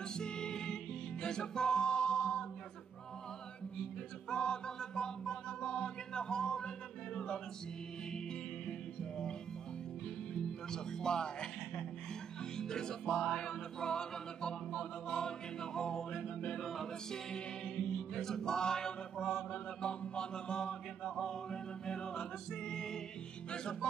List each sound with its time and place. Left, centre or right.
0.0 s music: centre
3.7 s music: centre
10.3 s speech: centre
12.5 s music: centre
16.6 s music: centre
17.1 s music: centre
19.5 s chant: left